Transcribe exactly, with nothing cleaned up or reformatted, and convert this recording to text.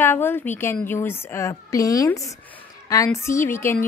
Travel, we can use uh, planes, and sea we can